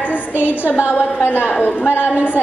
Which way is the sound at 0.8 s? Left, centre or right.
Left.